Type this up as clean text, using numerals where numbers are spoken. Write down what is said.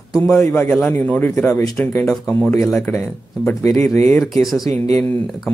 ತುಂಬ ಇವಾಗೆಲ್ಲ ನೀವು ನೋಡಿರ್ತೀರ western kind of commode ಎಲ್ಲ ಕಡೆ, but very rare cases Indian.